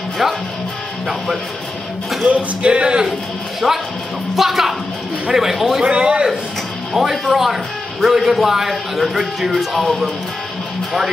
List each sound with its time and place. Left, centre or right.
0.2 s music: centre
1.0 s speech: centre
2.2 s music: right
3.6 s speech: centre
4.4 s speech: centre
5.9 s music: right
6.9 s speech: centre